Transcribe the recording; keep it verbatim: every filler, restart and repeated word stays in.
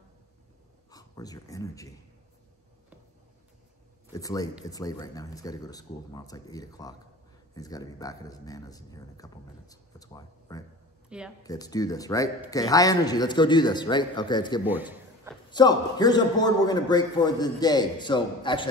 Where's your energy? It's late. It's late right now. He's gotta go to school tomorrow. It's like eight o'clock. He's gotta be back at his nana's in here in a couple minutes. That's why, right? Yeah. Okay, let's do this, right? Okay, high energy. Let's go do this, right? Okay, let's get boards. So here's a board we're gonna break for the day. So actually,